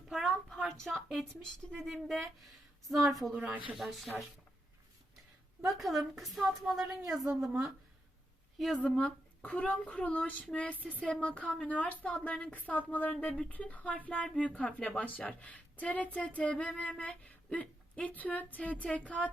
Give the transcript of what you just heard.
Paramparça etmişti dediğimde zarf olur arkadaşlar. Bakalım kısaltmaların yazımı. Kurum, kuruluş, müessese, makam, üniversite adlarının kısaltmalarında bütün harfler büyük harfle başlar. TRT, TBMM, İTÜ, TTK,